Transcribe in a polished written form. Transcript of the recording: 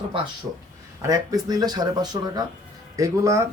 500, আর এক পিস নিলে 550 টাকা। এগুলা।